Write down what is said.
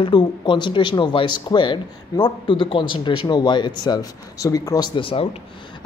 To concentration of y squared, not to the concentration of y itself. So we cross this out.